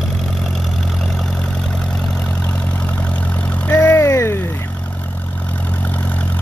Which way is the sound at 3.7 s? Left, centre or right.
Left.